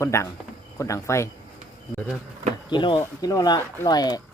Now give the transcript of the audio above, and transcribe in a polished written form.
คนดัง คนดังไฟ เดี๋ยว กิโลละร้อย